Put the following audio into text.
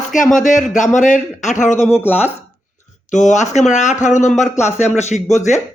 আজকে আমাদের গ্রামারের 18তম ক্লাস। তো আজকে আমরা 18 নম্বর ক্লাসে আমরা শিখব যে